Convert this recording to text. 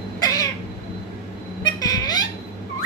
(no speech)